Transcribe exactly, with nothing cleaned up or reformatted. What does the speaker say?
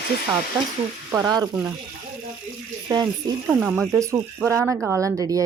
சாப்பிட்டா சூப்பராக இருக்குங்க. ஃப்ரெண்ட்ஸ், இப்போ நமக்கு சூப்பரான காளான் ரெடி.